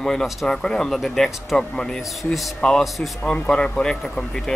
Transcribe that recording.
সময় নষ্ট না করে আমাদের ডেস্কটপ মানে পাওয়ার সুইচ অন করার পরে একটা কম্পিউটার।